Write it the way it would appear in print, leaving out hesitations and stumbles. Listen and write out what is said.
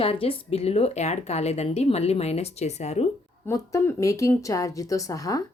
Charges బిల్లులో add కాలేదండి, మళ్ళీ మైనస్ చేశారు. మొత్తం మేకింగ్ ఛార్జ్తో సహా.